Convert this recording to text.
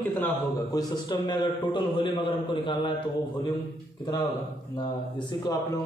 कितना होगा कोई सिस्टम में, अगर टोटल वॉल्यूम अगर हमको निकालना है तो वो वॉल्यूम कितना होगा ना, इसी को आप लोग।